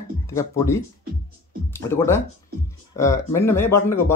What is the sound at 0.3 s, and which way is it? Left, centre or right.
Speech, centre.